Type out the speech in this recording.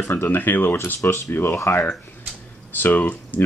Different than the Halo, which is supposed to be a little higher. So,